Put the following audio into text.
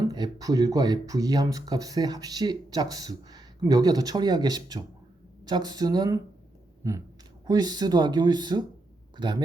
F1과 F2 함수값의 합이 짝수. 그럼 여기가 더 처리하기 쉽죠. 짝수는 홀수 더하기 홀수, 그 다음에.